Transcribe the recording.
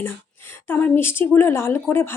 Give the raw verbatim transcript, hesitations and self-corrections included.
না। তো আমার মিষ্টিগুলো লাল করে।